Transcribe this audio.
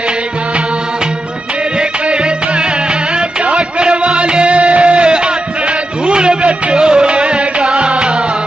मेरे कहे तै ब्याह करवा ले, धूल बिटोरेगा।